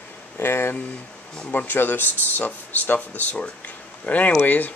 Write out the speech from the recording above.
and a bunch of other stuff of the sort. But anyways,